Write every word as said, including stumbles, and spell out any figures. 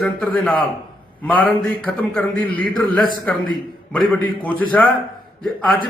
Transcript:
شڑینتر دے نال مارن دی، ختم کرن دی، لیڈرلیس کرن دی بڑی وڈی کوشش ہے۔ جے اج۔